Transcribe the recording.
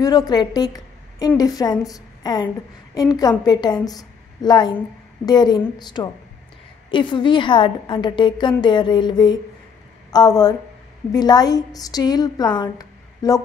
Bureaucratic indifference and incompetence lying therein stop. If we had undertaken their railway, our Bhilai steel plant.